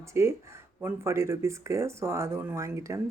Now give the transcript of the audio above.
140 ருபீஸ்க்கு. ஸோ அது ஒன்று வாங்கிட்டேன்.